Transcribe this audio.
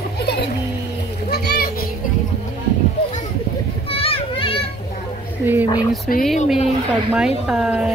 Swimming, swimming, pag may time.